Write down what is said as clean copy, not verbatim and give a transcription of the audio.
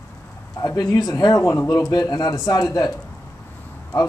I'd been using heroin a little bit, and I decided that I was